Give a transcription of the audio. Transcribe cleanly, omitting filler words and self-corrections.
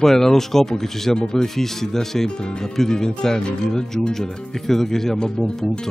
Poi era lo scopo che ci siamo prefissi da sempre, da più di 20 anni, di raggiungere, e credo che siamo a buon punto.